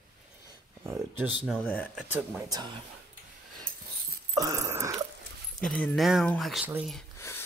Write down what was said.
Just know that I took my time. And then now, actually,